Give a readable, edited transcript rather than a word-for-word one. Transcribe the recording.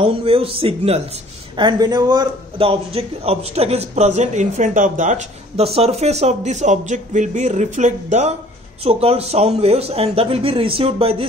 Sound wave signals, and whenever the obstacle is present in front of that, the surface of this object will be reflect the so-called sound waves, and that will be received by this.